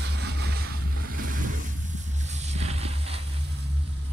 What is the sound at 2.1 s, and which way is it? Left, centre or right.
Vehicle, centre.